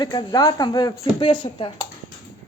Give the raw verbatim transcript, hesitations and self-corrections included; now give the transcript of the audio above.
Да, там ви всі пишете.